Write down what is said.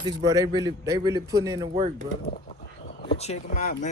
Bro, they really putting in the work, bro. They check them out, man.